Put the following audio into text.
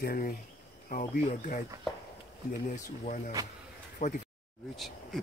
Henry. I'll be your guide in the next 1 hour. 40 reach.